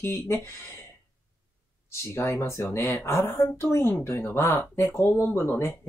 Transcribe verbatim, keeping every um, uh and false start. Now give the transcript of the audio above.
ね、違いますよね。アラントインというのは、ね、肛門部のね、